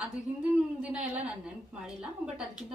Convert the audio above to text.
ಅದು ಹಿಂದಿನ ದಿನ ಎಲ್ಲ ನಾನು ನೆನ್ಪು ಮಾಡಿಲ್ಲ, ಬಟ್ ಅದಕ್ಕಿಂತ.